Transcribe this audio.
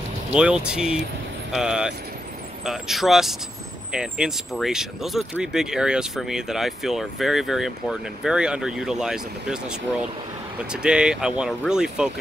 Loyalty, trust, and inspiration. Those are three big areas for me that I feel are very, very important and very underutilized in the business world. But today I want to really focus